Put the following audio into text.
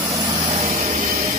(no speech)